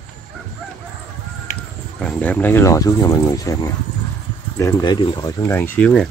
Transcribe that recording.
Để em lấy cái lò xuống cho mọi người xem nha. Để em để điện thoại xuống đây một xíu nha.